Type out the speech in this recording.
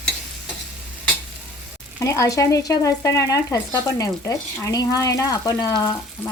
आणि अशा मिरच्या भाजताना ना ठसका पण नाही उठत. आणि हा आहे ना आपण.